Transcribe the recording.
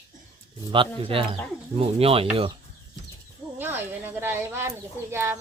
เป็นหวัดอยู่เด้อหมูย่อยอยู่ ลูกย่อยไว้นะก็ได้บ้านก็ซื้อยา